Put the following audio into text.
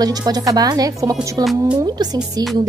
A gente pode acabar, né, for uma cutícula muito sensível, um